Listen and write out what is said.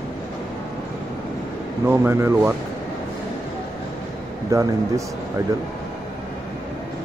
No manual work done in this idol.